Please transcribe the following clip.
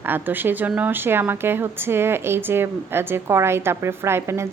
তো সেই জন্য সে আমাকে হচ্ছে এই যে কড়াই, তারপরে ফ্রাই প্যানের।